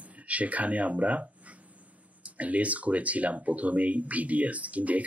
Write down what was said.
সেখানে আমরা লেস করেছিলাম প্রথমেই ভিডিএস, কিন্তু।